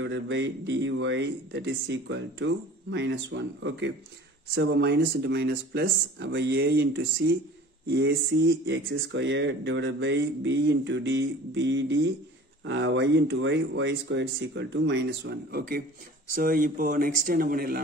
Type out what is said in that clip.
Divided by dy, that is equal to minus 1. Okay, so அப்போ minus into minus plus, அப்போ a into c, ac x square divided by b into d, bd, y into y, y square is equal to minus 1. Okay, so இப்போ next என்ன பண்ணிடலாம்?